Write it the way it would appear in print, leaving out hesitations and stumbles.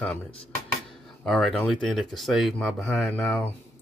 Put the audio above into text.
Comments. All right, the only thing that can save my behind now